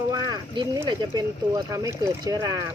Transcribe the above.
ราะว่าดินนี่แหละจะเป็นตัวทำให้เกิดเชื้อรา